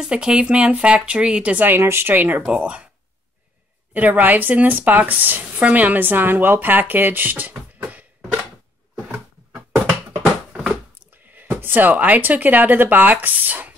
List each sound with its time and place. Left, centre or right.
0.0 s speech: centre
1.8 s speech: right
2.1 s a woman's voice: right
2.5 s speech: right
3.9 s a woman's voice: right
7.8 s a sound: right
10.5 s a sound: centre
11.6 s a woman's voice: right